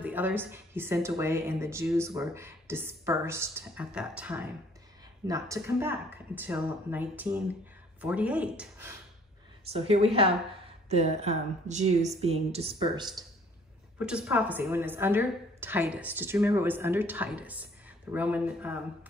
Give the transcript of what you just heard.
The others he sent away, and the Jews were dispersed at that time, not to come back until 1948. So here we have the Jews being dispersed, which is prophecy when it's under Titus. Just remember it was under Titus, the Roman